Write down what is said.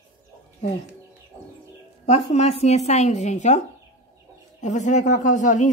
Ó. Ó a fumacinha saindo, gente, ó. Aí você vai colocar os olhinhos.